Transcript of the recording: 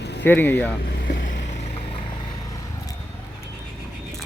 சரிங்க ஐயா.